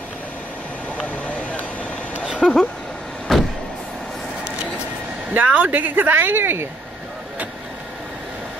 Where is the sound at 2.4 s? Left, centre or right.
Centre.